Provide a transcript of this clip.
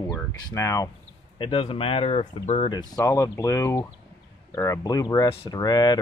Works. Now, it doesn't matter if the bird is solid blue or a blue-breasted red.